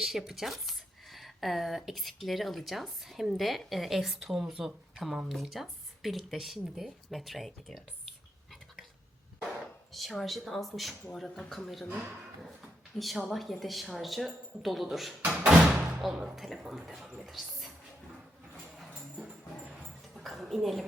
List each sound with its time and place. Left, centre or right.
0.0 s speech: centre
9.6 s speech: centre
15.2 s speech: centre
16.0 s speech: centre
20.1 s a sound: centre